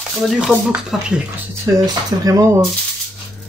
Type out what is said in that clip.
On a dû prendre beaucoup de papier. C'était vraiment.